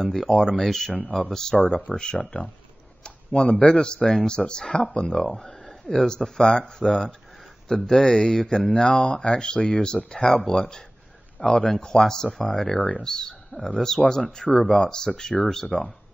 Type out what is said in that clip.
The automation of the startup or shutdown. One of the biggest things that's happened, though, is the fact that today you can now actually use a tablet out in classified areas. This wasn't true about 6 years ago.